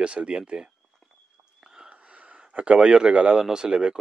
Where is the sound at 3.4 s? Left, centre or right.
Centre.